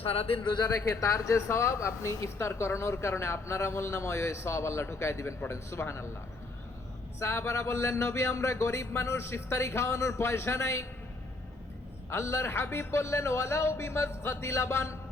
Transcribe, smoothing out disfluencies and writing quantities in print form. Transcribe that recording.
সারাদিন রোজা রেখে তার যে সওয়াব, আপনি ইফতার করানোর কারণে আপনার আমলনামায় ওই সওয়াব আল্লাহ ঢুকায় দিবেন। পড়েন সুবহানাল্লাহ। সাহাবারা বললেন, নবী আমরা গরিব মানুষ, ইফতারি খাওয়ানোর পয়সা নাই। আল্লাহর হাবিব বললেন, ওয়ালাউ বিমাযকাতি লাবান।